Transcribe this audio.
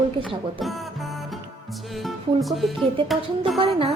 সকলকে স্বাগত। ফুলকপি খেতে পছন্দ করে না।